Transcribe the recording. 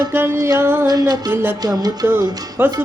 కళ్యాణ తిలకముతో పసుపు.